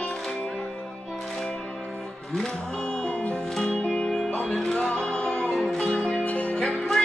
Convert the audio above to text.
Love, only love can bring.